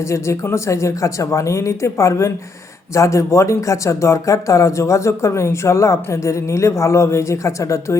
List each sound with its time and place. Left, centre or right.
0.0 s speech: left